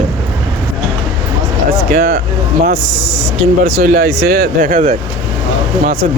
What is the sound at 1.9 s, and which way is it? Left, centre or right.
Speech, right.